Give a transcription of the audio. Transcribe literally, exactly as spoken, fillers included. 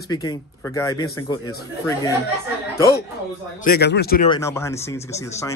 Speaking for a guy, being single is friggin' dope. So yeah, guys, we're in the studio right now behind the scenes. You can see the sign.